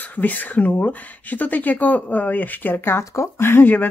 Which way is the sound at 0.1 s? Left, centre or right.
Left.